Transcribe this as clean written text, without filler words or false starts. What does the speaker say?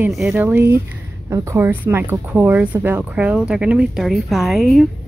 In Italy, of course, Michael Kors, Velcro. They're going to be $35.